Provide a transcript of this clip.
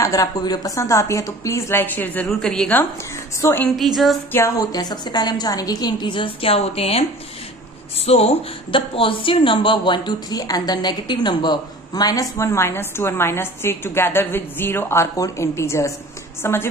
अगर आपको वीडियो पसंद आती है तो please like share जरूर करिएगा। सो इंटीजर्स क्या होते हैं, सबसे पहले हम जानेंगे कि इंटीजर्स क्या होते हैं। So the positive number 1 2 3 and the negative number -1 -2 and -3 together with 0 are called integers. समझ।